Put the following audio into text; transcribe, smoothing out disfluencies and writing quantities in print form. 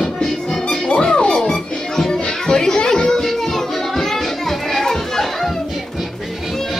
Oh, what do you think?